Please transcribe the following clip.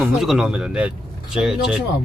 무조건 나옵니다. 내 제.